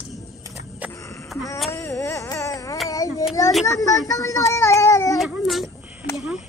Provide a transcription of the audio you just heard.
Iya, ha, ma. Iya, ha.